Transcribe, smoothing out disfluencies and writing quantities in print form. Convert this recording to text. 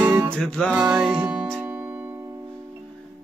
The blind.